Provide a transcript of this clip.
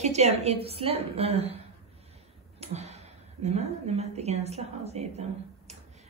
Kecha ham aytibsizlar, nima degansizlar, hozir aytaman.